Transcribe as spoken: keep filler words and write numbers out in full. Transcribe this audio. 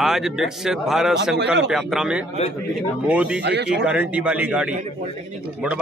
आज विकसित भारत संकल्प यात्रा में मोदी जी की गारंटी वाली गाड़ी।